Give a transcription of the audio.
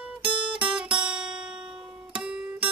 (no speech)